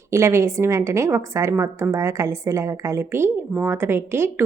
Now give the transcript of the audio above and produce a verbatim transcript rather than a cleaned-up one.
ఇలా వేసిన వెంటనే ఒకసారి మొత్తం బాగా కలిసేలాగా కలిపి మూత పెట్టి.